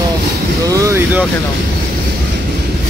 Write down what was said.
Cloruro de hidrógeno.